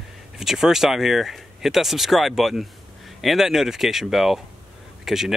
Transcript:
If it's your first time here, hit that subscribe button and that notification bell, because you